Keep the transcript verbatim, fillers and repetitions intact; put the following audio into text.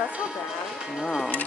That's not bad. No.